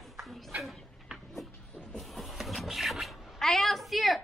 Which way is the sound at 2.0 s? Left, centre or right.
Centre.